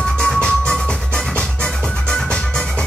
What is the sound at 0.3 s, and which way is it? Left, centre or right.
Music, centre.